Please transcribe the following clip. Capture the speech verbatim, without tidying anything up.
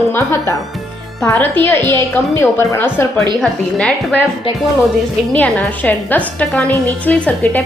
હતા. ભારતીય એઆઈ કંપનીઓ પર પણ અસર પડી હતી. નેટવેબ ટેકનોલોજીસ ઇન્ડિયાના શેર દસ ટકાની નીચલી સર્કિટે.